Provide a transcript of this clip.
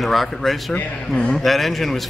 The Rocket Racer. That engine was